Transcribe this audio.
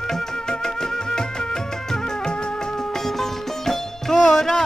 तोरा।